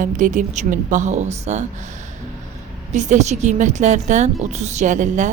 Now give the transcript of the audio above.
Dediyim kimi baha olsa, bizdəki qiymətlərdən ucuz gəlirlər.